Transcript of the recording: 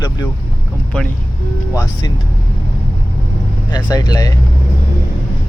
W company Vasind या साईडला आहे.